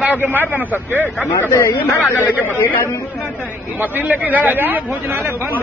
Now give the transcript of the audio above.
के मार देना सबके। मारते जाइए, इधर आ जा लेके मशीन लेके इधर आ जा। भोजनालय बंद।